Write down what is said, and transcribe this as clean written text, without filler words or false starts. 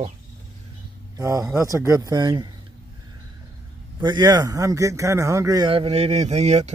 That's a good thing. But yeah, I'm getting kind of hungry. I haven't ate anything yet.